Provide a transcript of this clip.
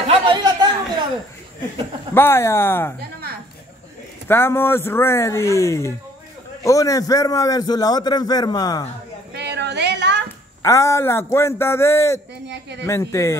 Ahí la tengo, mira. Vaya. Ya nomás. Estamos ready. Una enferma versus la otra enferma. Pero de la... A la cuenta de... Tenía que decir. Mente.